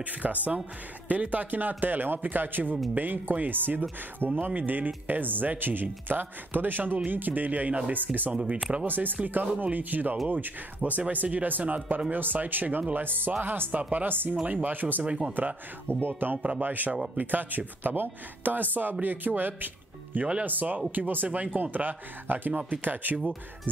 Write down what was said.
Notificação. Ele está aqui na tela, é um aplicativo bem conhecido, o nome dele é Zetingen, tá? Tô deixando o link dele aí na descrição do vídeo para vocês. Clicando no link de download, você vai ser direcionado para o meu site. Chegando lá é só arrastar para cima, lá embaixo você vai encontrar o botão para baixar o aplicativo, tá bom? Então é só abrir aqui o app e olha só o que você vai encontrar aqui no aplicativo.